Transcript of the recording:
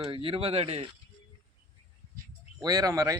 20 அடி உயரம் வரை.